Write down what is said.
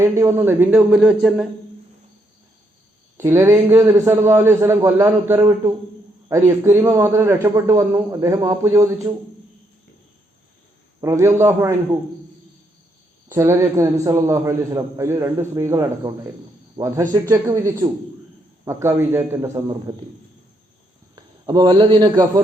പറയേണ്ടി വന്നു നബിന്റെ മുമ്പിൽ വെച്ച് തന്നെ. ചിലരെങ്കിലും നബി സല്ലല്ലാഹു അലൈഹി വസല്ലം കൊല്ലാൻ ഉത്തരവിട്ടു. അതിൽ ഇക്രിമ മാത്രം രക്ഷപ്പെട്ടു വന്നു. അദ്ദേഹം മാപ്പ് ചോദിച്ചു റളിയല്ലാഹു അൻഹു. ചിലരെയൊക്കെ നബി സല്ലല്ലാഹു അലൈഹി വസല്ലം, അതിൽ രണ്ട് സ്ത്രീകളടക്കം ഉണ്ടായിരുന്നു, വധശിക്ഷയ്ക്ക് വിധിച്ചു മക്ക വിജയത്തിന്റെ സന്ദർഭത്തിൽ. അപ്പോൾ വല്ലദീന കഫറു.